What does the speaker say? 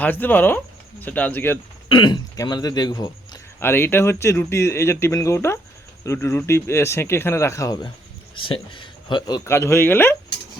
ভাজতে পারো, সেটা আজকের ক্যামেরাতে দেখবো। আর এইটা হচ্ছে রুটি, এই যে টিফিন কৌটা, রুটি রুটি সেঁকে এখানে রাখা হবে। কাজ হয়ে গেলে।